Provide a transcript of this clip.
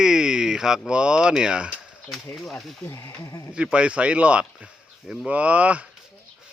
คักบ่เนี่ย ไปใช้รวด สิไปไสรอด เห็นบ่